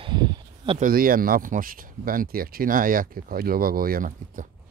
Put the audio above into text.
Hát az ilyen nap most bentiek csinálják, ők hagy lovagoljanak itt a.